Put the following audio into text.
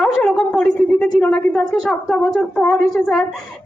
সেরকম পরিস্থিতিতে ছিল না, কিন্তু আজকে 7টা বছর পর এসে স্যার।